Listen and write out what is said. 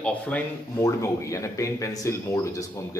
Offline mode में होगी, यानी pen pencil mode जिसको हम।